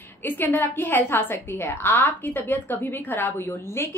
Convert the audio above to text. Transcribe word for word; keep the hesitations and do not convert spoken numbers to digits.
इसके अंदर आपकी हेल्थ आ सकती है, आपकी तबीयत कभी भी खराब हुई हो, लेकिन।